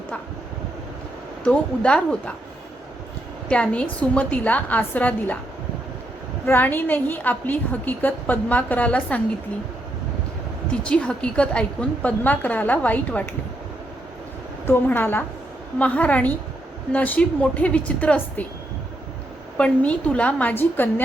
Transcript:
होता. तो उदार होता. त्याने सुमतीला आसरा दिला. राणीनेही आपली हकीकत पद्माकराला सांगितली. तिची हकीकत ऐकून पद्माकराला वाईट वाटले. तो म्हणाला, महाराणी, नशीब मोठे विचित्र असते. पण मी तुला माझी कन्या.